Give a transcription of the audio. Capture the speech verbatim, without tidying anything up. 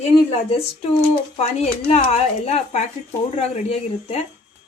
ಏನಿಲ್ಲ, ಜಸ್ಟು ಪಾನಿ ಎಲ್ಲ ಎಲ್ಲ ಪ್ಯಾಕೆಟ್ ಪೌಡ್ರಾಗಿ ರೆಡಿಯಾಗಿರುತ್ತೆ.